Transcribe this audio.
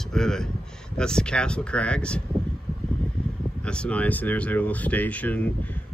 That's the Castle Crags. That's nice. And there's their little station.